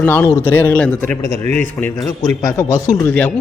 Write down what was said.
400 திரையரங்கில் இந்த திரைப்படத்தை ரிலீஸ் பண்ணியிருக்காங்க. குறிப்பாக வசூல் ரீதியாகவும்.